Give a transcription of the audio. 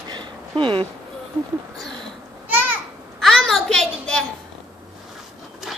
I'm okay to death.